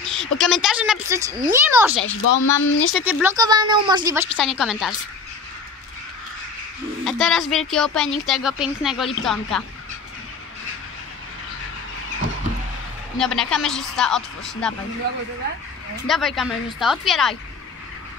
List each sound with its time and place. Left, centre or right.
0.0 s speech: centre
2.0 s speech: left
2.9 s speech: centre
7.1 s speech: centre
13.2 s speech: centre
16.1 s speech: centre